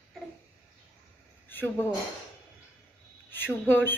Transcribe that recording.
শুভ শুভ।